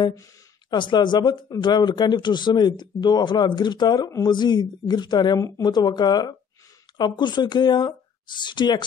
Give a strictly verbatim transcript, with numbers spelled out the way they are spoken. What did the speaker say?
असला जब्त, driver conductor समेत दो अफराद गिरफ्तार, मजीद गिरफ्तारियां मुतवक्का। अबकुर सिटी।